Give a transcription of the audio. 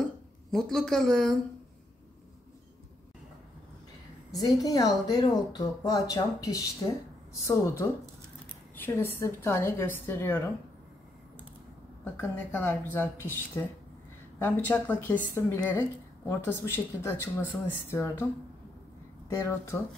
Mutlu kalın. Zeytinyağlı dereotu poğaçam pişti, soğudu. Şöyle size bir tane gösteriyorum. Bakın ne kadar güzel pişti. Ben bıçakla kestim bilerek. Ortası bu şekilde açılmasını istiyordum. Dereotu.